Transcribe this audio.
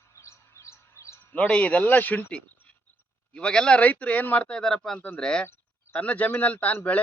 ನೋಡಿ, ಇದೆಲ್ಲ ಶುಂಠಿ. ಇವಾಗೆಲ್ಲ ರೈತರು ಏನ್ ಮಾಡ್ತಾ ಇದಾರಪ್ಪ ಅಂತಂದ್ರೆ, ತನ್ನ ಜಮೀನಲ್ಲಿ ತಾನು ಬೆಳೆ.